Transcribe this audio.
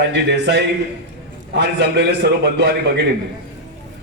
देसाई आणि जमलेले सर्व बंधू आणि भगिनींनी.